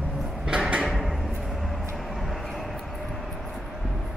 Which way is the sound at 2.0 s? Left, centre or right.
Centre.